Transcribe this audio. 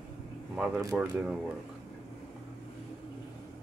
Motherboard didn't work.